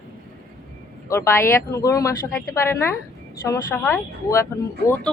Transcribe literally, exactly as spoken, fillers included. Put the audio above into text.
ওর ভাই এখন গরুর মাংস খাইতে পারে না, সমস্যা হয়। ও এখন ও তো।